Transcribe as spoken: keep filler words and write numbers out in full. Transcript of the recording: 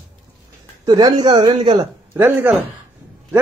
त्यो र्याल निकाल, र्याल निकाल, र्याल निकाल।